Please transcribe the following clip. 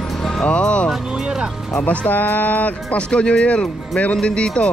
Oo. New Year ah. Basta Pasko, New Year, meron din dito.